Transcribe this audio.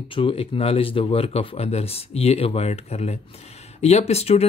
To acknowledge the work of others, ये avoid कर लें। या फिर स्टूडेंट।